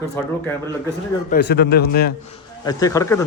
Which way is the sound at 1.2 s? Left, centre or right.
Left.